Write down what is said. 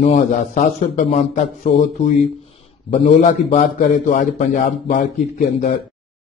9,700 रुपये मन तक फरोख्त हुई। बनोला की बात करें तो आज पंजाब मार्केट के अंदर।